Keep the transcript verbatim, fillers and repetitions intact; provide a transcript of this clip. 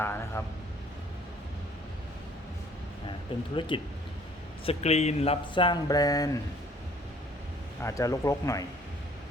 นะครับ อ่าเป็นธุรกิจ สกรีนรับสร้างแบรนด์ อาจจะรกๆหน่อย